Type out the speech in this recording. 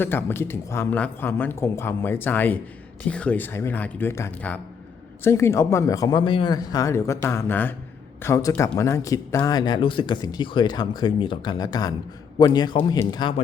จะกลับมาคิดถึงความรักความมั่นคงความไว้ใจที่เคยใช้เวลาอยู่ด้วยกันครับ ซึ่ง Queen of Wands หมายความว่าไม่ว่าช้าเร็วก็ตามนะ เขาจะกลับมานั่งคิดได้และรู้สึกกับสิ่งที่เคยทำเคยมีต่อกันและกัน วันนี้เขาไม่เห็นค่า